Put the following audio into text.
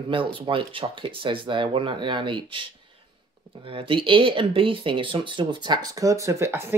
Melts white chocolate, says there, 1.99 each. The A and B thing is something to do with tax code. So I think.